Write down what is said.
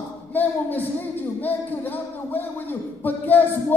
Man will mislead you. Man could have their way with you. But guess what?